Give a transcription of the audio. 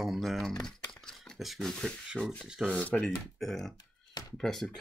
On Let's go quick show. It's got a very impressive.